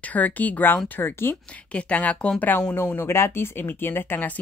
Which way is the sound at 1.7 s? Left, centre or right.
Centre.